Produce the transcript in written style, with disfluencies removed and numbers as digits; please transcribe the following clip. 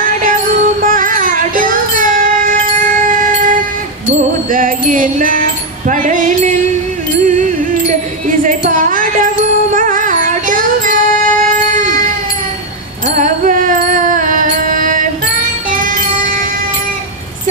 பாடவும் ஆடுவர். பூத இன படை நின்று இசை பாடவும் ஆடுவர். அவர்.